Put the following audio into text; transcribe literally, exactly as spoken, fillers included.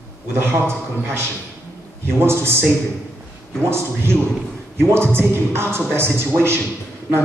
With a heart of compassion. He wants to save him. He wants to heal him. He wants to take him out of that situation. Now,